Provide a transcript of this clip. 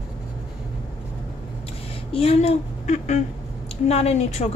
Yeah, no, not a neutral.